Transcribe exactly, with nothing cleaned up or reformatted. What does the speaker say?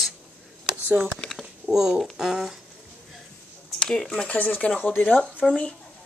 So, whoa, uh, here, my cousin's gonna hold it up for me.